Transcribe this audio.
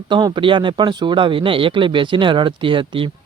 તો હું પ્રિયાને પણ સુવડાવીને એકલી બેસીને રડતી હતી.